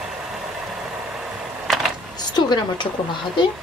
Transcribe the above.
100 grama čokolade.